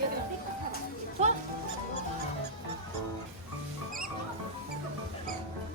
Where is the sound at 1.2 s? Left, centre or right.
Centre.